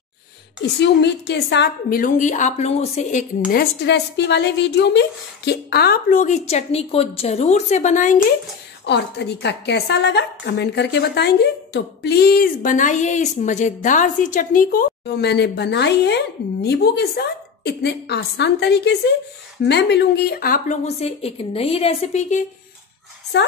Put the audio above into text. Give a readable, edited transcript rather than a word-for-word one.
इसी उम्मीद के साथ मिलूंगी आप लोगों से एक नेक्स्ट रेसिपी वाले वीडियो में कि आप लोग इस चटनी को जरूर से बनाएंगे और तरीका कैसा लगा कमेंट करके बताएंगे। तो प्लीज बनाइए इस मजेदार सी चटनी को जो मैंने बनाई है नींबू के साथ इतने आसान तरीके से। मैं मिलूंगी आप लोगों से एक नई रेसिपी के साथ।